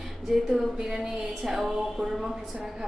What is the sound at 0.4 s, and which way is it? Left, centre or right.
A woman's voice, centre.